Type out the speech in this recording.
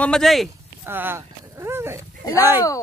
Mama Jay. Hello.